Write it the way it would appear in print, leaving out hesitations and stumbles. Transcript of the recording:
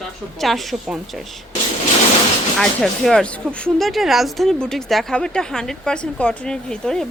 450। আচ্ছা ভিউয়ার্স, খুব সুন্দর একটা রাজধানী বুটিক্স দেখাবো। এটা 100% কটনের ভিতরে।